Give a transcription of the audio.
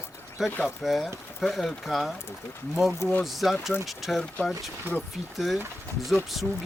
PKP, PLK mogło zacząć czerpać profity z obsługi.